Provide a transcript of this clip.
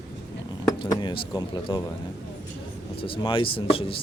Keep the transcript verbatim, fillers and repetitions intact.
Mm, To nie jest kompletowe, nie? A to jest Meissen, czyli.